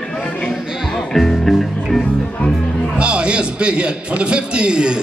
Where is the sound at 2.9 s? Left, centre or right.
Right.